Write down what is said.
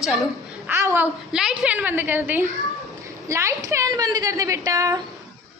चलो आओ आओ, लाइट फैन बंद कर दे, लाइट फैन बंद कर दे बेटा।